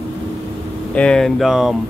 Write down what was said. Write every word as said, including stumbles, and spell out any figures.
And um,